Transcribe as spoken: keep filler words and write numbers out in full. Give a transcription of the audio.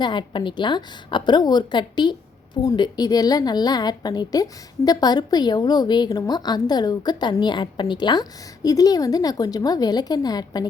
Add பண்ணிக்கலாம். அப்புறம் ஒரு கட்டி பூண்டு, இதெல்லாம் நல்லா ஆட் பண்ணிவிட்டு இந்த பருப்பு எவ்வளோ வேகணுமோ அந்த அளவுக்கு தண்ணி ஆட் பண்ணிக்கலாம். இதுலேயே வந்து நான் கொஞ்சமாக விளக்கெண்ணெய் ஆட் பண்ணி.